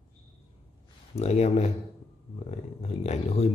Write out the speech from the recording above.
Đấy, anh em này. Đấy, hình ảnh nó hơi.